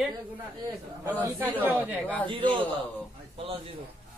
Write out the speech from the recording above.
1 गुना 1 ई का क्या हो जाएगा? 0 होगा, +0।